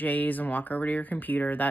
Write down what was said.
J's and walk over to your computer. That